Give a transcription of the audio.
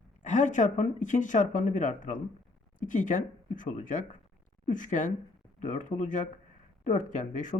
Her çarpanın ikinci çarpanını 1 arttıralım. 2 iken 3 olacak. 3 iken 4 olacak. 4 iken 5